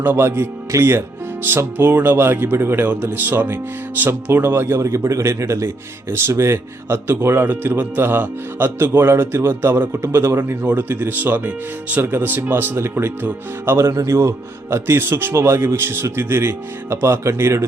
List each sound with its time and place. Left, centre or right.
0.0 s speech: right